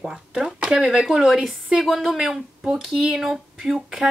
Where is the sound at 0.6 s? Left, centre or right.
Centre.